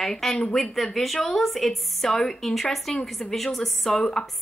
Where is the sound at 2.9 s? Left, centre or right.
Centre.